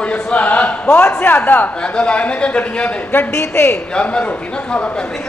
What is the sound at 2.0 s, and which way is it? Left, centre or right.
Speech, centre.